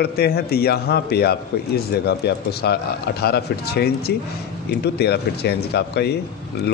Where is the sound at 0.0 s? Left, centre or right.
Left.